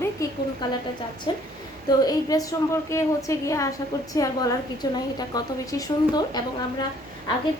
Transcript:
কে কোন কালারটা চাচ্ছেন। তো এই ড্রেস সম্পর্কে হচ্ছে গিয়ে আশা করছি আর বলার কিছু নাই, এটা কত বেশি সুন্দর। এবং আমরা আগের